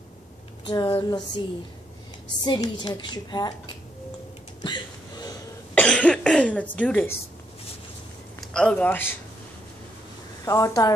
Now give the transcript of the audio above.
Let's see. City texture pack. Let's do this. Oh gosh. Oh, I thought.